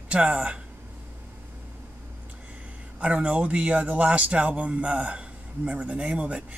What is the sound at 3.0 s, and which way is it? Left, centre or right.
Speech, centre.